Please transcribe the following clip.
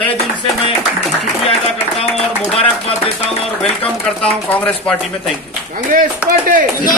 तहे दिल से मैं शुक्रिया अदा करता हूं और मुबारकबाद देता हूं और welcome करता हूं कांग्रेस पार्टी में। Thank you. Congress party.